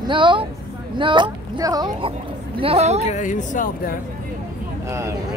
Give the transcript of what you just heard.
No, no, no, no. Look at himself there.